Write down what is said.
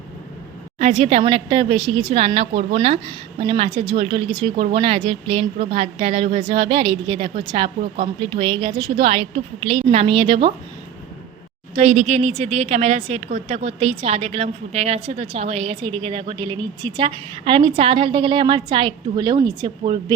আজকে তেমন একটা বেশি কিছু রান্না করব না, মানে মাছের ঝোল টোল কিছুই করবো না। আজকে প্লেন পুরো ভাত ডাল আলু ভাজা হবে। আর এইদিকে দেখো চা পুরো কমপ্লিট হয়ে গেছে, শুধু আরেকটু ফুটলেই নামিয়ে দেবো। তো এইদিকে নিচে দিয়ে ক্যামেরা সেট করতে করতেই চা দেখলাম ফুটে গেছে, তো চা হয়ে গেছে। এইদিকে দেখো ঢেলে নিচ্ছি চা। আর আমি চা ঢালতে গেলে আমার চা একটু হলেও নিচে পড়বে।